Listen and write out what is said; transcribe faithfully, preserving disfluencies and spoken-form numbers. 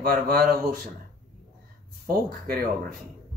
Varvara Lushina. Folk choreography.